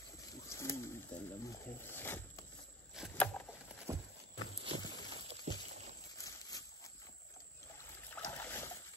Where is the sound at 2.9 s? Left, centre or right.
Centre.